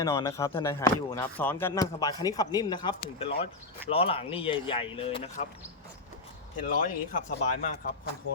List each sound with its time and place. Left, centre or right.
0.0 s speech: centre
6.7 s speech: left